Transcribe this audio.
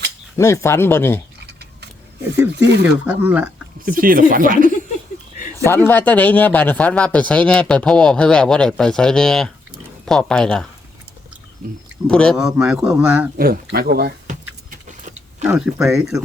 ในฝันบ่นี่ 14 เดี๋ยวฝันละ 14 แล้วฝัน ฝันว่าจังไดเนี่ยบาดนี้ฝันว่าไปไสแน่ ไปพ่อวอพ่อแว่บ่ได้ไปไสแน่ พ่อไปน่ะ ผู้ใด บ่ หมายความว่า เออ หมายความว่า เฮาสิไปก็